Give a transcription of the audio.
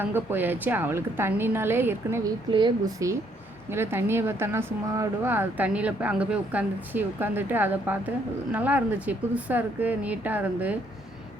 அங்கே போயாச்சு. அவளுக்கு தண்ணினாலே ஏற்கனவே வீட்டிலையே குசி. இல்லை தண்ணியை பார்த்தானா சும்மா விடுவா. அது தண்ணியில் போய் அங்கே போய் உட்காந்துச்சு. உட்காந்துட்டு அதை பார்த்து நல்லா இருந்துச்சு. புதுசாக இருக்குது, நீட்டாக இருந்து.